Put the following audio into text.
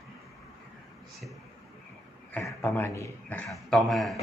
ประมาณนี้นะครับ ต่อมา